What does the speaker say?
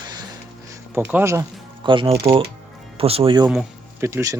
Покаже. Кожного по своєму підключення.